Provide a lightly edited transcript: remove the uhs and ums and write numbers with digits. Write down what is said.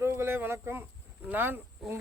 உறவுகளே வணக்கம். நான்.